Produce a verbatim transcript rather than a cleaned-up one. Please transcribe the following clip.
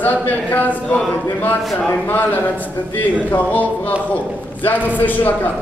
הזזת מרכז כובד, למטה, למעלה, לצדדים, קרוב, רחוק. זה הנושא של הקאטה.